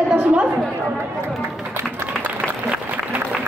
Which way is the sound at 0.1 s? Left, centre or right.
Right.